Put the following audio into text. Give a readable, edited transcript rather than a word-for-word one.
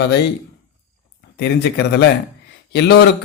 அதை தெரிஞ்சுக்கிறதுல எல்லோருக்கும்.